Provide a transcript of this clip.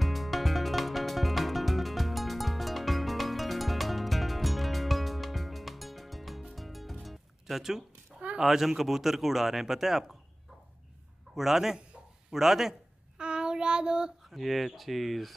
चाचू, हाँ? आज हम कबूतर को उड़ा रहे हैं, पता है आपको? उड़ा दें? उड़ा दें? हाँ, उड़ा दो। ये चीज़।